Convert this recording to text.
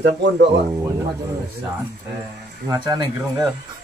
Pondok, Pak. Pesantren. Ngacane gerung ya.